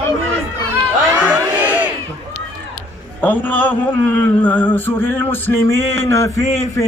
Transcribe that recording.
اللهم انصر المسلمين في.